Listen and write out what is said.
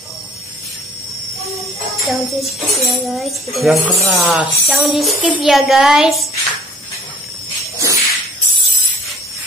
Jangan di skip ya guys. Yang keras. Jangan di skip ya guys.